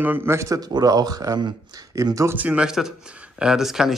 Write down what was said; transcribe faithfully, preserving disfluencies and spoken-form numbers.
Möchtet oder auch ähm, eben durchziehen möchtet. Äh, das kann ich.